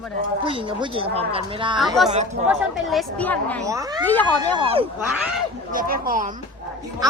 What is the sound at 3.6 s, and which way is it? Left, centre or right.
Speech, centre.